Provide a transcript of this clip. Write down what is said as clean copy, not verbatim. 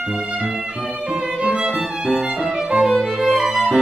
(no speech)